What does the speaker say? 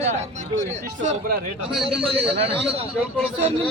ಇದು ಇಂತಿಷ್ಟು ಗೊಬ್ಬರ ರೇಟ್. ಆಮೇಲೆ ನಿಮ್ಮಲ್ಲಿ ನಾನು ಕೇಳ್ಕೊಳ್ಳೋದು.